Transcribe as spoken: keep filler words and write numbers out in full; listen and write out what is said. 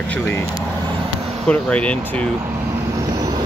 Actually put it right into.